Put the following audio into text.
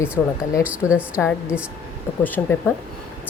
विसरू नका. Let's to the start this question paper.